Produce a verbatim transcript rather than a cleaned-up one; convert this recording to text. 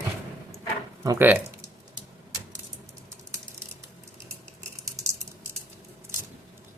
Okay.